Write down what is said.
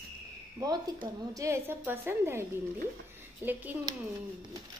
बहुत ही कम। मुझे ऐसा पसंद है बिंदी, लेकिन।